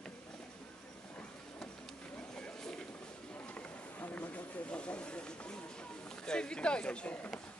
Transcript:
Witajcie.